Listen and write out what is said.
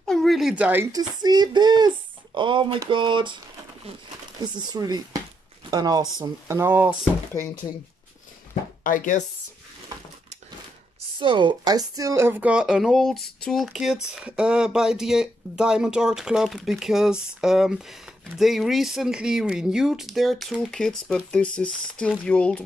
I'm really dying to see this. Oh my god. This is really an awesome painting, I guess. So, I still have got an old toolkit by the Diamond Art Club because they recently renewed their toolkits, but this is still the old